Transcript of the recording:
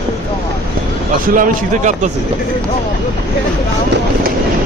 আসলে আমি শীতে কাঁপতাছি।